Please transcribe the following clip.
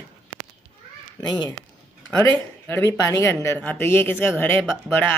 नहीं है। अरे घर भी पानी के अंदर। हाँ तो ये किसका घर है? बड़ा।